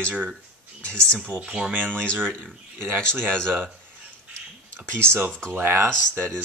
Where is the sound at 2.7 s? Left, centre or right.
Right.